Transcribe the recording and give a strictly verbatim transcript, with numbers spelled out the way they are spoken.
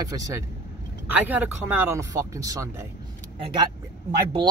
I said, I gotta come out on a fucking Sunday and got my blood.